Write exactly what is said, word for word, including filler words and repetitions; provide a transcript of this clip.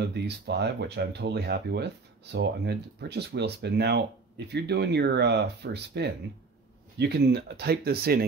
Of these five, which I'm totally happy with. So I'm gonna purchase wheel spin. Now, if you're doing your uh, first spin, you can type this in.